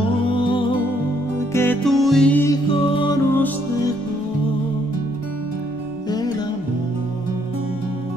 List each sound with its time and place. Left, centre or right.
0.3 s music: centre
6.0 s music: centre